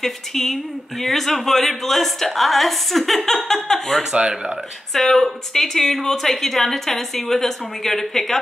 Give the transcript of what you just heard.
15 years of WoodedBliss to us. We're excited about it. So stay tuned. We'll take you down to Tennessee with us when we go to pick up